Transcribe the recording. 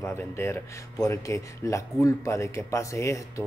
Va a vender, porque la culpa de que pase esto.